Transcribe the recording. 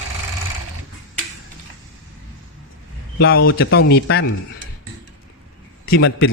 เราจะต้องมีแป้น ที่มันเป็น